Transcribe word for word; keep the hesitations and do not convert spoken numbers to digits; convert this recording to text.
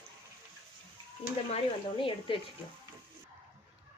இந்த மாதிரி வந்தோடனே எடுத்து வச்சுக்கலாம்.